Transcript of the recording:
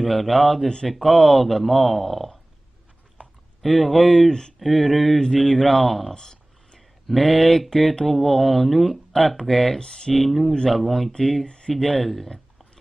Délivrera de ce corps de mort. Heureuse, heureuse délivrance. Mais que trouverons-nous après si nous avons été fidèles?